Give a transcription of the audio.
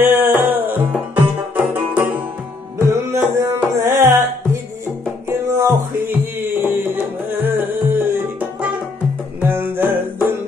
Bilmedim ne idi günahım. Ben derdim.